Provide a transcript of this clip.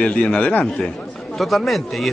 Del día en adelante. Totalmente, y